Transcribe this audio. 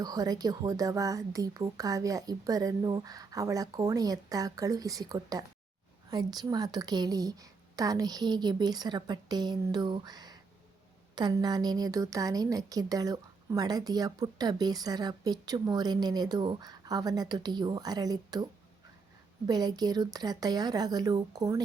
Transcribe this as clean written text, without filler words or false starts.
ಹೊರಗೆ ಹೋದವ ದೀಪು ಕಾವ್ಯ ಇಬ್ಬರನ್ನೂ ಅವಳ ಕೋಣೆಯತ್ತ ಕಳುಹಿಸಿಕೊಟ್ಟ. ಅಜ್ಜಿ ಮಾತು ಕೇಳಿ ತಾನು ಹೇಗೆ ಬೇಸರಪಟ್ಟೆ ಎಂದು ತನ್ನ ನೆನೆದು ತಾನೇ ನಕ್ಕಿದ್ದಳು. ಮಡದಿಯ ಪುಟ್ಟ ಬೇಸರ ಪೆಚ್ಚು ಮೋರೆ ನೆನೆದು ಅವನ ತುಟಿಯೂ ಅರಳಿತ್ತು. ಬೆಳಗ್ಗೆ ರುದ್ರ ತಯಾರಾಗಲು ಕೋಣೆಯ.